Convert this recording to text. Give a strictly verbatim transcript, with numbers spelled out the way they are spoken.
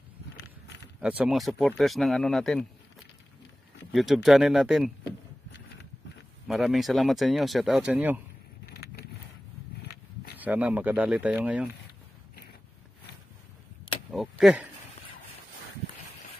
At sa mga supporters ng ano natin, YouTube channel natin. Maraming salamat sa inyo. Shout out sa inyo. Sana makadali tayo ngayon. Okay.